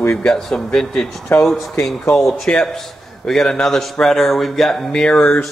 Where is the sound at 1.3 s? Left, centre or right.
Left.